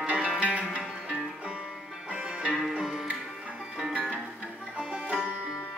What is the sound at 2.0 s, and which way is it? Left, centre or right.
Music, right.